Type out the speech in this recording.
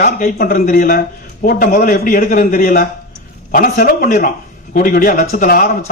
யார் கைட் பண்றதுன்னு தெரியல, போட்ட முதல்ல எப்படி எடுக்கிறதுன்னு தெரியல. பணம் செலவு பண்ணிடுறோம், கோடி கோடியா லட்சத்துல ஆரம்பிச்சு.